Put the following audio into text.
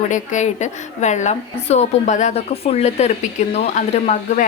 ഇവിടെയൊക്കെ ആയിട്ട് വെള്ളം സോപ്പും പത അതൊക്കെ ഫുള്ള് തെറിപ്പിക്കുന്നു. എന്നിട്ട് മഗ്.